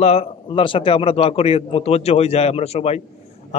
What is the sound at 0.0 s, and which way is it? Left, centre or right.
A man's voice, left.